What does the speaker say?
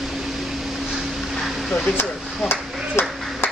Good serve. Come on, let's go.